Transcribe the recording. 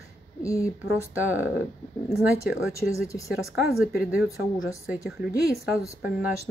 И просто, знаете, через эти все рассказы передается ужас этих людей, и сразу вспоминаешь.